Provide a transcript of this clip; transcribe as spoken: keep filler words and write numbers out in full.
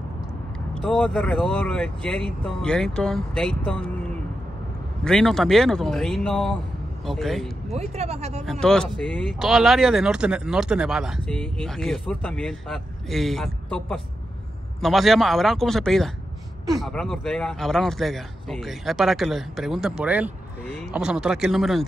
Todo alrededor, eh, Yerington, Yerington, Dayton, Reno también, ¿o no? Reno. Ok. Sí. Muy trabajador, don Entonces, Ah, sí. toda el área de norte, norte Nevada. Aquí. Sí, y, y el sur también, a, Y a Topas, Nomás se llama Abraham, ¿cómo se apellida? Abraham Ortega. Abraham Ortega. Sí. Ok. Ahí para que le pregunten por él. Sí. Vamos a anotar aquí el número en el